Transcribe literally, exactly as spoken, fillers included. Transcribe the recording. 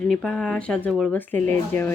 पहा, अशा जवळ बसलेले आहेत जेवायला.